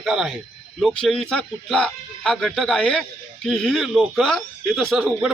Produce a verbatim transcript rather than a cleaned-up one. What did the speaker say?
आहे? लोकशाहीचा कुठला हा घटक आहे की ही लोक इथं सर उघड.